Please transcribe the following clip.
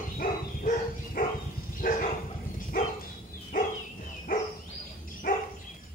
(no speech)